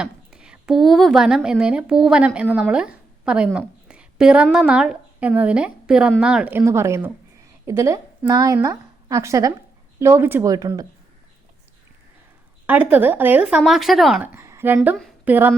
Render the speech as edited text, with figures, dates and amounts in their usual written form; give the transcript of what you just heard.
പൂവ് വനം എന്നതിന് പൂവനം എന്ന് നമ്മൾ പറയുന്നു. പിറന്ന നാൾ എന്നതിന് പിറന്നാൾ എന്ന് പറയുന്നു. ഇതിൽ ന എന്ന അക്ഷരം ലോപിച്ചു പോയിട്ടുണ്ട്. അടുത്തത്, അതായത് സമാക്ഷരമാണ് രണ്ടും. പിറന്ന.